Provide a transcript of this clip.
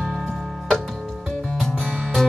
(no speech)